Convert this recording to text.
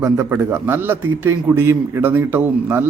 ബന്ധപ്പെടുക. നല്ല തീറ്റയും കുടിയും ഇടനീട്ടവും നല്ല